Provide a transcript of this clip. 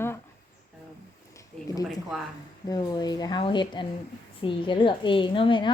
เออ เองก็บ่ได้ความ โดย ก็เฮาเฮ็ดอันสีก็เลือกเองเนาะแม่เนาะ.